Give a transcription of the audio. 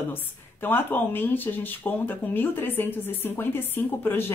Então, atualmente, a gente conta com 1.355 projetos.